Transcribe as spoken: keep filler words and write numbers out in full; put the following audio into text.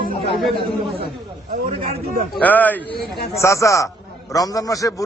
এই চাচা, রমজান মাসে।